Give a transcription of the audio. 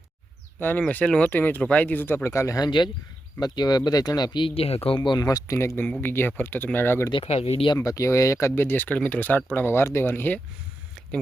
તો આની મેં સહેલું હતું મિત્રો, પાઈ દીધું હતું આપણે કાલે સાંજે જ. બાકી હવે બધા ચણા પી ગયા છે, ઘઉં બહુ મસ્તીને એકદમ ઉગી ગયા, ફરતો તમને આગળ દેખાય વિડીયામાં. બાકી હવે એકાદ બે દિવસ કરી મિત્રો સાટપડામાં વાર દેવાની છે. કેમ.